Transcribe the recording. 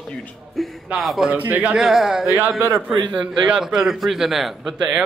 Huge. Nah, bro. They got better pre than Amp, but the Amp.